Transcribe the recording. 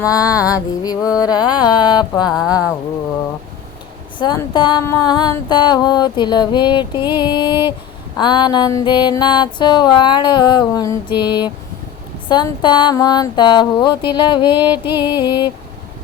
महादेवी वरा पाहू. संता महंता होतील भेटी, आनंदे नाचो वाळवंटी. संता महंता होतील भेटी.